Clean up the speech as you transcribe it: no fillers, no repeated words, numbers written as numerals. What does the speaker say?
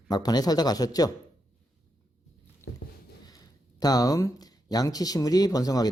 막판에 살다 가셨죠? 다음 양치식물이 번성하게.